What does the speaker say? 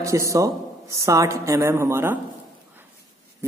2560 mm हमारा।